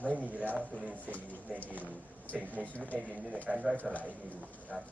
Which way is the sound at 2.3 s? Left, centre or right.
Right.